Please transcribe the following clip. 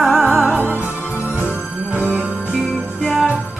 見開。